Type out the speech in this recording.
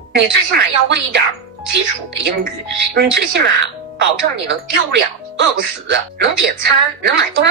你最起码要会一点基础的英语，你最起码保证你能丢了，饿不死，能点餐，能买东。